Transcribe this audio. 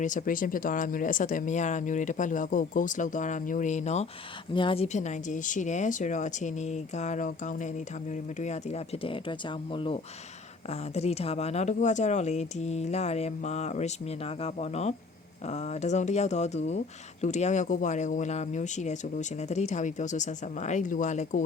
Separation ဖြစ်သွားတာမျိုးတွေအဆက်အသွယ်မရတာမျိုးတွေတစ်ဖက်လူကကိုယ့်ကို ghost လုပ်သွားတာမျိုးတွေနော်အများကြီးဖြစ်နိုင်ခြေရှိတယ်ဆိုတော့အခြေအနေကတော့ကောင်းတဲ့အနေအထားမျိုးတွေမတွေ့ရသေးတာဖြစ်တဲ့အတွက်ကြောင့်မို့လို့သတိထားပါ။နောက်တစ်ခုကကြတော့လေဒီလထဲမှာ rich မြင်တာကပေါ့နော်တစုံတစ်ယောက်သောသူလူတယောက်ယောက်ကိုယ့်ဘဝထဲကိုဝင်လာတာမျိုးရှိတယ်ဆိုလို့ရှိရင်လည်းသတိထားပြီးပြောဆိုဆက်ဆံပါ။အဲ့ဒီလူကလည်းကို